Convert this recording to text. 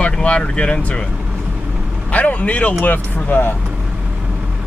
Fucking ladder to get into it. I don't need a lift for that.